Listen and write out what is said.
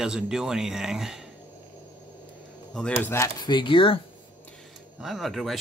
Doesn't do anything. Well, there's that figure. I don't know, do I